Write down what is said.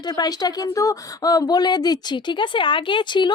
এটার প্রাইসটা কিন্তু বলে দিচ্ছি, ঠিক আছে? আগে ছিল।